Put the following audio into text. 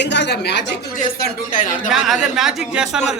ఏం కాదు, మ్యాజిక్ చేస్తా అంటుంటే ఆయన అర్థం. అదే మ్యాజిక్ చేస్తున్నారు.